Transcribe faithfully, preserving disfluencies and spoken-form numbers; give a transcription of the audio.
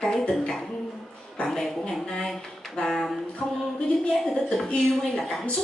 Cái tình cảm bạn bè của ngày hôm nay và không có dính dáng gì tới tình yêu hay là cảm xúc.